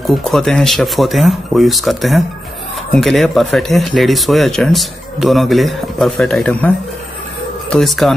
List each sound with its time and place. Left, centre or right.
0.0 s speech: centre
7.7 s speech: centre